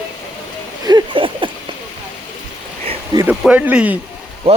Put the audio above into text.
इथं पडली.